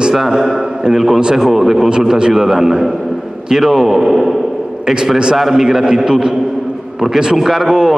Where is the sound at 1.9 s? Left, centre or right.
Centre.